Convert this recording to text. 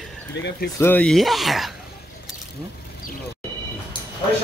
So yeah.